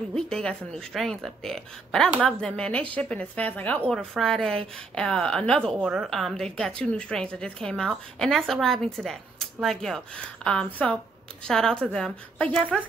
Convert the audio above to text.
Week they got some new strains up there. But I love them, man. They shipping as fast. Like I ordered Friday, another order. They've got two new strains that just came out, and that's arriving today. Like, yo. So shout out to them. But yes, let's